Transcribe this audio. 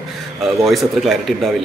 Voice അത്ര clarity ഉണ്ടാവില്ല.